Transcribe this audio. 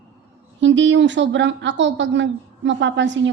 Hindi yung sobrang, ako pag mapapansin nyo.